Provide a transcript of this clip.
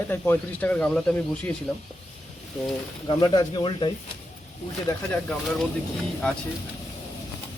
তাই 35 টাকার গামলাতে আমি বসিয়েছিলাম। তো গামলাটা আজকে উল্টাই, উল্টে দেখা যাক গামলার মধ্যে কি আছে।